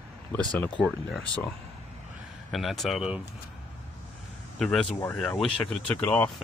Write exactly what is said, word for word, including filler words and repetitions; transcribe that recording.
Less than a quart in there, so. And that's out of the reservoir here. I wish I could have took it off.